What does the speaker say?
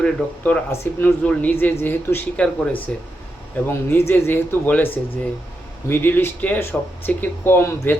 Doctor Asif Nazrul নিজে যেহেতু স্বীকার করেছে এবং নিজে যেহেতু বলেছে যে মিডল ইস্টে সবথেকে কম।